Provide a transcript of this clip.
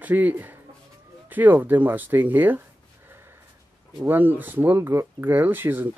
Three of them are staying here. One small girl, she's in